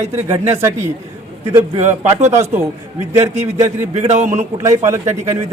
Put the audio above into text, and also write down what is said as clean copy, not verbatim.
काहीतरी घडण्यासाठी तिथं पाठवत असतो. विद्यार्थी विद्यार्थिनी बिघडावं म्हणून कुठलाही पालक त्या ठिकाणी.